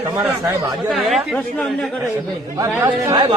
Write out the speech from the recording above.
તમારા સાહેબ હાજર છે? પ્રશ્ન અમને કરે. સાહેબ.